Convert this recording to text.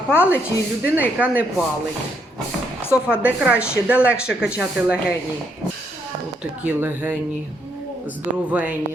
Палить і людина, яка не палить. Софа, де краще, де легше качати легені? От такі легені, здоровенні.